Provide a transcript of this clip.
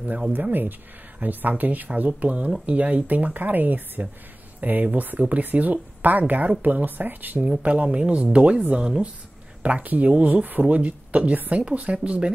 Né? Obviamente. A gente sabe que a gente faz o plano e aí tem uma carência. Eu preciso pagar o plano certinho, pelo menos 2 anos, para que eu usufrua de 100% dos benefícios.